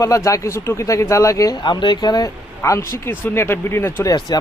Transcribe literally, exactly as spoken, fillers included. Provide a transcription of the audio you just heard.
পাল্লা যা কিছু টুকিটাকি যা লাগে আমরা এখানে আংশিক কিছু নিয়ে একটা ভিডিও নিয়ে চলে আসছি।